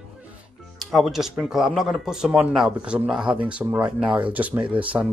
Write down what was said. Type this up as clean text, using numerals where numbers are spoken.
I would just sprinkle. I'm not going to put some on now because I'm not having some right now. It'll just make the